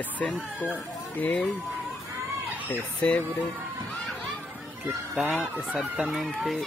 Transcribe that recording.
Presento el pesebre que está exactamente